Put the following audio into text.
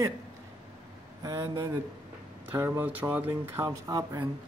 And then the thermal throttling comes up and